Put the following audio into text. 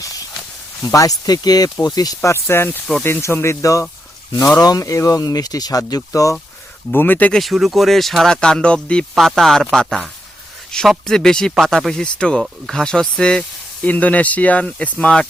22 থেকে 25% প্রোটিন সমৃদ্ধ, নরম এবং মিষ্টি স্বাদযুক্ত। ভূমি থেকে শুরু করে সারা কাণ্ড অবধি পাতা আর পাতা। সবচেয়ে বেশি পাতা বিশিষ্ট ঘাস হচ্ছে ইন্দোনেশিয়ান স্মার্ট।